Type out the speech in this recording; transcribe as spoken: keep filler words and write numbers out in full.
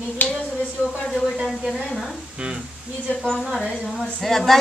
निकलैयोसँ बेसी ओकर जे ओहि टाइमके रहै ने, ई जे कहना रहै जे हमर।